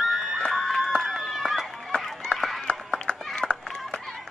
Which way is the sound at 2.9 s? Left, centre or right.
Centre.